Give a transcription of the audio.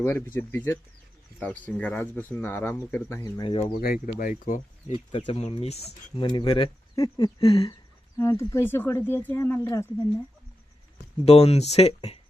वर भिजत भिजत आता घरात बसून आराम करत नाही ना. यो बघा इकडे बायको एक त्याच्या मम्मीस मनी भर. हा, तू पैसे कुठे द्यायचे आम्हाला राखी बंधा? 200.